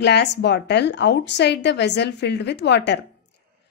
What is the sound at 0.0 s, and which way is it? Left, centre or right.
A woman's voice, left.